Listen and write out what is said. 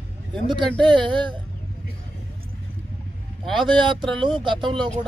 ఎందుకంటే పాదయాత్రలు గతంలో కూడా.